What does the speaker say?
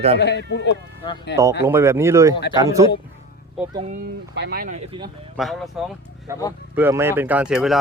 กัน ให้ปูนอบ ตอกลงไปแบบนี้เลยกันซุด อบตรงปลายไม้หน่อย FC นะ มา เอาละสอง ครับผม เพื่อไม่ให้เป็นการเสียเวลา